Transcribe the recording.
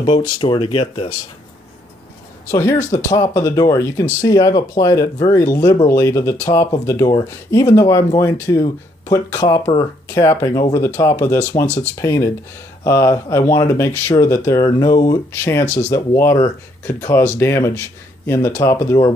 Boat store to get this. So here's the top of the door. You can see I've applied it very liberally to the top of the door, even though I'm going to put copper capping over the top of this once it's painted. I wanted to make sure that there are no chances that water could cause damage in the top of the door.